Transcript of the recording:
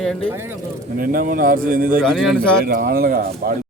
నిన్న మొన్న ఆర్సీ ఎందుకు తగ్గించింది? రానలుగా.